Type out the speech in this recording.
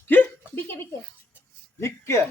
কি? বিকে বিকে। ভিক্ষে।